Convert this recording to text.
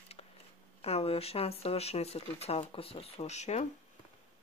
Evo još jedan savršeni svetlucavko se osušio.